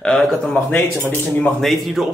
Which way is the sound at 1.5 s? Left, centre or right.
Centre.